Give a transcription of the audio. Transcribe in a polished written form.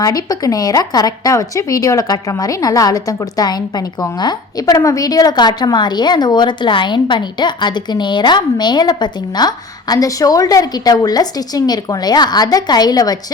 மடிப்புக்கு நேராக கரெக்டாக வச்சு வீடியோவில் காட்டுற மாதிரி நல்லா அழுத்தம் கொடுத்து அயன் பண்ணிக்கோங்க. இப்போ நம்ம வீடியோவில் காட்டுற மாதிரியே அந்த ஓரத்தில் அயன் பண்ணிவிட்டு அதுக்கு நேராக மேலே பார்த்திங்கன்னா அந்த ஷோல்டர் கிட்ட உள்ள ஸ்டிச்சிங் இருக்கும் இல்லையா, அதை கையில் வச்சு.